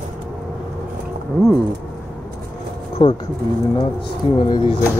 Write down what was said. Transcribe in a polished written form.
Ooh, cork. You do not see one of these ever.